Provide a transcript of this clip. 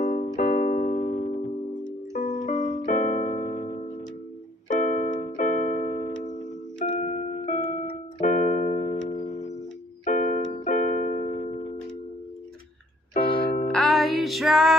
I try.